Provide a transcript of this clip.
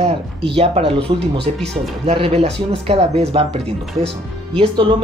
Y ya para los últimos episodios, las revelaciones cada vez van perdiendo peso, y esto lo